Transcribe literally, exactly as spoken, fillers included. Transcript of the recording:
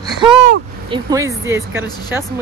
И мы здесь. Короче, сейчас мы.